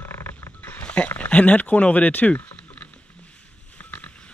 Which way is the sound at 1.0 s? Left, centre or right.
Left.